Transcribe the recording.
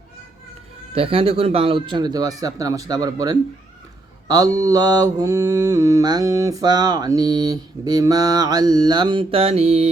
তো এখানে দেখুন বাংলা উচ্চারণ দেওয়া আছে, আপনারা আমার সাথে আবার পড়েন। আল্লাহুম্মা আনফা'নি বিমা আল্লামতানি।